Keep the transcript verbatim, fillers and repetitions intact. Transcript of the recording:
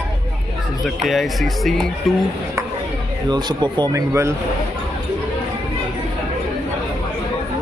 This is the K I C C two, is also performing well.